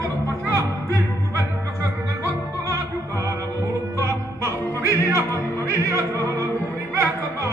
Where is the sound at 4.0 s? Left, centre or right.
Right.